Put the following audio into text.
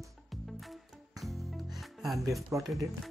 And we have plotted it.